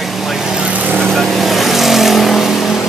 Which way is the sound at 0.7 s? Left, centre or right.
Right.